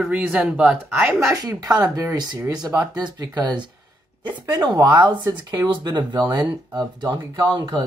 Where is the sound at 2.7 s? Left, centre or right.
Right.